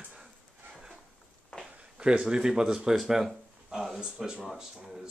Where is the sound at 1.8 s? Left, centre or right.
Right.